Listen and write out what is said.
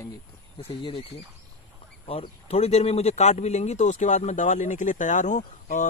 जैसे ये देखिए, और थोड़ी देर में मुझे काट भी लेंगी तो उसके बाद मैं दवा लेने के लिए तैयार हूँ। और।